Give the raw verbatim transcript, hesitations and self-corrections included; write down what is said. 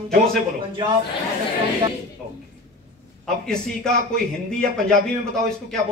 जोर से बोलो। पंजाब। ओके। अब इसी का कोई हिंदी या पंजाबी में बताओ, इसको क्या।